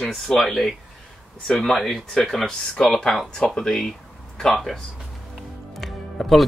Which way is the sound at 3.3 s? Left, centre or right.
Centre.